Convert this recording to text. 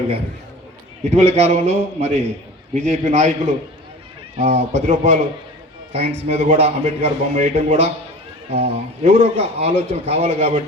గారు ఇటీవల కాలంలో మరి బీజేపీ నాయకులు 10 రూపాయలు కాయిన్స్ మీద కూడా అంబేద్కర్ బొమ్మ వేయటం కూడా ఎవరో ఒక ఆలోచన కావాలి కాబట్టి.